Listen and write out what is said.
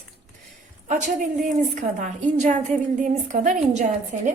Açabildiğimiz kadar, inceltebildiğimiz kadar inceltelim.